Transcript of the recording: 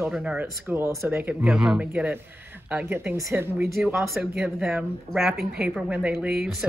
Children are at school, so they can go home and get it, get things hidden. We do also give them wrapping paper when they leave. So.